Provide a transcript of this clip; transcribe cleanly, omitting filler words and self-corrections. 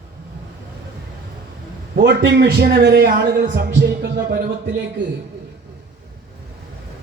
Voting മെഷീനെ വരെ ആളുകൾ സംശയിക്കുന്ന പരുവത്തിലേക്ക്.